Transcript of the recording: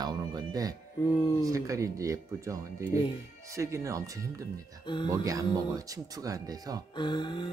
나오는 건데 색깔이 이제 예쁘죠. 근데 이게 네. 쓰기는 엄청 힘듭니다. 아. 먹이 안 먹어요. 침투가 안 돼서. 아.